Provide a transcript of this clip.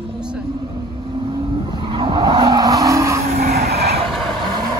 Вкуса.